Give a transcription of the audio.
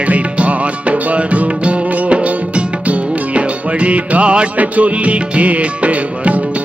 பார்த்து வருவோம், தூய வழி காட்ட சொல்லி கேட்டு வருவோம்.